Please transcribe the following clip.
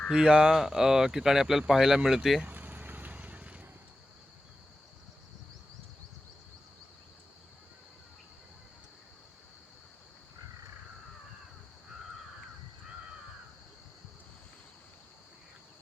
ही या ठिकाणी आपल्याला पाहायला मिळते.